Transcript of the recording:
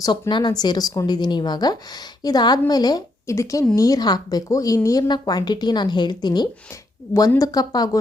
ಸೊಪ್ಪನ್ನ ನಾನು ಸೇರಿಸ್ಕೊಂಡಿದ್ದೀನಿ ಇವಾಗ. ಇದಾದಮೇಲೆ ಇದಕ್ಕೆ ನೀರು ಹಾಕಬೇಕು. ಈ ನೀರಿನ ಕ್ವಾಂಟಿಟಿ ನಾನು ಹೇಳ್ತೀನಿ. 1 ಕಪ್.